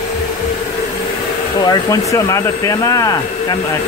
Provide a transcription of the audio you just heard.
O ar-condicionado até na